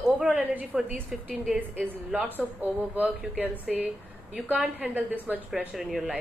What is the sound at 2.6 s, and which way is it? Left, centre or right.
Speech, right.